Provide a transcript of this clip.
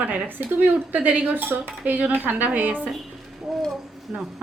বানায় রাখছি, তুমি উঠতে দেরি করছো এই জন্য ঠান্ডা হয়ে গেছে। না।